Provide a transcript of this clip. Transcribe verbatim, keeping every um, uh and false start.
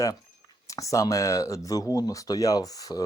Саме двигун стояв.